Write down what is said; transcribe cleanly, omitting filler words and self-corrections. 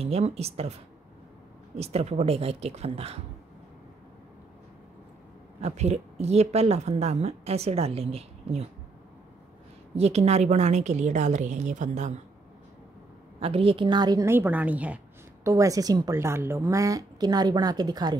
हम इस तरफ, इस तरफ बढ़ेगा एक एक फंदा। अब फिर ये पहला फंदा हम ऐसे डालेंगे यूँ, ये किनारी बनाने के लिए डाल रहे हैं ये फंदा हम। अगर ये किनारी नहीं बनानी है तो वैसे सिंपल डाल लो, मैं किनारी बना के दिखा रही हूँ।